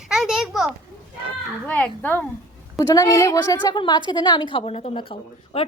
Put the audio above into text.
আমি দেখবো। পুরো একদম দুজনে মিলে বসেছে এখন মাছ খেতে। না, আমি খাবো না, তোমরা খাও। ওরা।